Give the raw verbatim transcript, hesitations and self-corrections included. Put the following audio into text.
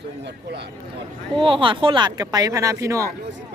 โอ้หอดโคราชกับไปพะนะพี่น้อง